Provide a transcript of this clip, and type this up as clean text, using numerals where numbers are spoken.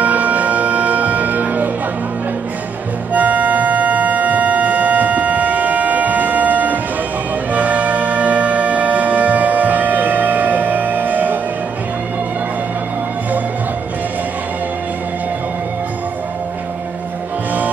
(no speech)